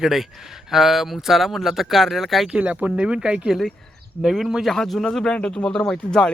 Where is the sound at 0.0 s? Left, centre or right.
Centre.